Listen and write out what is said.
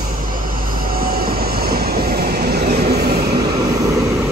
(no speech)